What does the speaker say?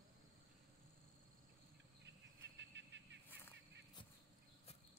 (no speech)